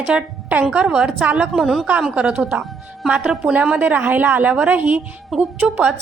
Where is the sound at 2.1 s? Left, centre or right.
Centre.